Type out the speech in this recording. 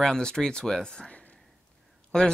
Around the streets with. Well, there's